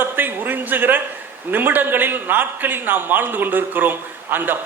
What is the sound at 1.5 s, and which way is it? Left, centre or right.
A man's voice, right.